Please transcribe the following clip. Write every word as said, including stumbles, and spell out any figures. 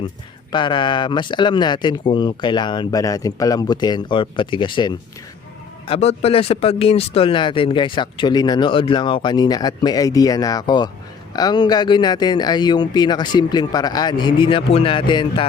Para mas alam natin kung kailangan ba natin palambutin or patigasin. About pala sa pag-install natin guys, actually nanood lang ako kanina at may idea na ako. Ang gagawin natin ay yung pinakasimpleng paraan. Hindi na po natin.